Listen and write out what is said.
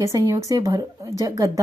के संयोग से भर गद्दा।